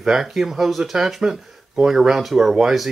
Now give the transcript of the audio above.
Vacuum hose attachment going around to our YZ